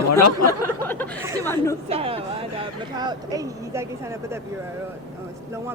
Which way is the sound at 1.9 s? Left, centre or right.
Centre.